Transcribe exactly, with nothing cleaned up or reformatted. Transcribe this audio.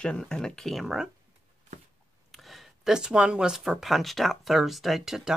And a camera. This one was for Punched Out Thursday to